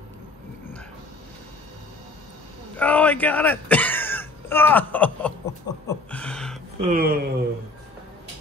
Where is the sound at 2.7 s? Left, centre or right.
Centre.